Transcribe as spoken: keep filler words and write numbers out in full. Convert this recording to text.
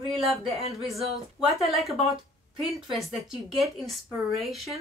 Really love the end result. What I like about Pinterest, that you get inspiration.